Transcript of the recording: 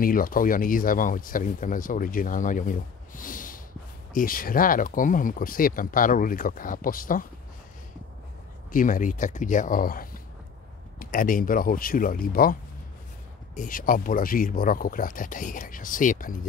Illata, olyan íze van, hogy szerintem ez originál nagyon jó. És rárakom, amikor szépen párolódik a káposzta, kimerítek ugye a edényből, ahol sül a liba, és abból a zsírból rakok rá a tetejére, és az szépen így.